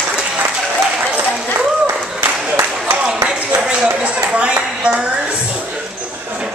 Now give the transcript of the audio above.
All right, next we'll bring up Mr. Brian Burns.